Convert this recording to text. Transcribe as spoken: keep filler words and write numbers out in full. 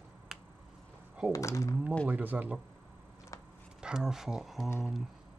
Holy moly, does that look powerful. Um.